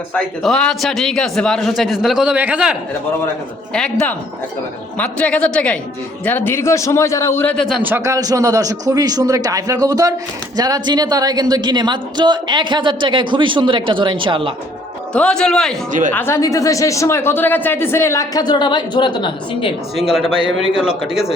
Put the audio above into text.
চাইতে। ও আচ্ছা, ঠিক আছে, 1200 চাইতেছেন, তাহলে কত হবে? 1000? এটা বরাবর 1000। একদম? একদম 1000। মাত্র 1000 টাকায়। জি। যারা দীর্ঘ সময় যারা উড়াতে চান সকাল সন্ধ্যা, দর্শক, খুবই সুন্দর একটা হাইফ্লার কবুতর, যারা চিনে তারাই কিন্তু কিনে। মাত্র 1000 টাকায় খুবই সুন্দর একটা জোড়া ইনশাআল্লাহ। তো চল ভাই, জি ভাই। আজান দিতেছে শেষ সময়, কত টাকা চাইতেছেন এই লাক্ষা জোড়াটা ভাই? জোড়া তো না, সিঙ্গেল। সিঙ্গেল, এটা ভাই আমেরিকার লক্কা, ঠিক আছে?